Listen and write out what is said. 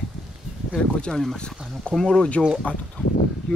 こちらあります。小諸城跡という。